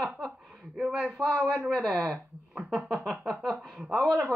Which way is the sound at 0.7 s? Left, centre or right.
Centre.